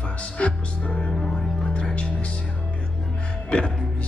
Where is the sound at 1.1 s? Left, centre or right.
Centre.